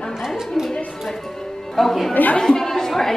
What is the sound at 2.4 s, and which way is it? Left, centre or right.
Chatter, centre.